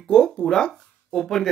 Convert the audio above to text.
को पूरा ओपन।